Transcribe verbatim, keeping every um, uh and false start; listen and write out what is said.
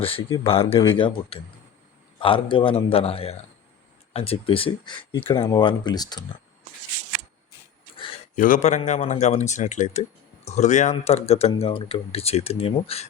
మహర్షికి భార్గవిగా పుట్టింది. భార్గవనందనాయ అని చెప్పేసి ఇక్కడ అమ్మవారిని పిలుస్తున్నారు. యోగపరంగా మనం గమనించినట్లయితే హృదయాంతర్గతంగా ఉన్నటువంటి చైతన్యము.